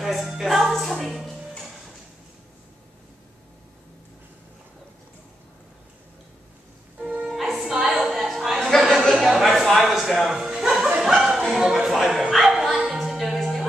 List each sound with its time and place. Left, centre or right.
0.0 s music: centre
1.0 s speech: centre
7.2 s music: centre
8.0 s a sound: centre
11.5 s music: centre